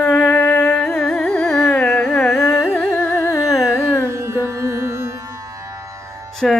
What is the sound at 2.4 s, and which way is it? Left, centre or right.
Carnatic music, left.